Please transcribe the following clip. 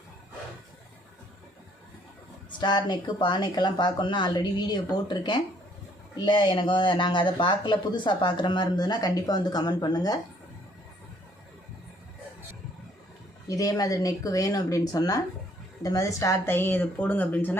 Star neck பா நெக்கெல்லாம் பார்க்கணுன்னா already video போட்டிருக்கேன். இல்லை எனக்கு நாங்கள் அதை பார்க்கல, புதுசாக பார்க்குற மாதிரி இருந்ததுன்னா கண்டிப்பாக வந்து கமெண்ட் பண்ணுங்கள். இதே மாதிரி நெக்கு வேணும் அப்படின்னு சொன்னால் இந்த மாதிரி ஸ்டார் தை இதை போடுங்க அப்படின்னு சொன்னால்.